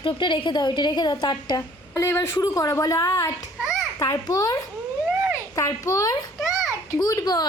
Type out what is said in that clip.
টোপটা রেখে দাও, এটা রেখে দাও তারটা। তাহলে এবার শুরু করো, বলো 8, তারপর তারপর গুড বয়।